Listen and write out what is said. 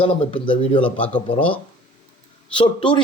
நம்ம இப்போ இந்த வீடியோவில் பார்க்க போகிறோம். So tourist.